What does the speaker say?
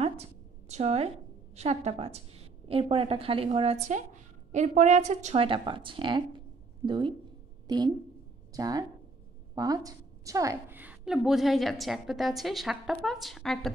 5, 6, 7টা 5। এরপর একটা খালি ঘর আছে, এরপরে আছে 6টা 5, 1, 2, 3, 4, 5, 6। তাহলে বোঝাই যাচ্ছে একটাতে আছে 7টা 5 আর একটা।